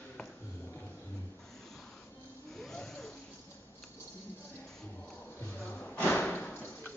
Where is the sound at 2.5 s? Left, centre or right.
Centre.